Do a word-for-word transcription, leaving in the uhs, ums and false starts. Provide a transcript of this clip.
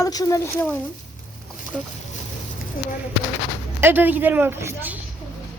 Aldık, şunların içine koyalım. Koy, koy, koy. Evet, hadi gidelim arkadaşlar.